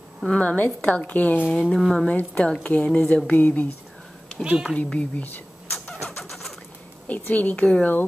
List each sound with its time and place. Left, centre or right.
0.3 s speech: centre
1.7 s speech: centre
2.0 s a woman's voice: centre
4.4 s speech: centre
4.8 s a woman's voice: centre
5.2 s a sound: left
6.0 s bird: centre
7.1 s speech: left